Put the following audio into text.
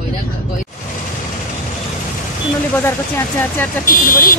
सुनौली बजारको च्यार च्यार च्यार च्यार खिच्नु पऱ्यो।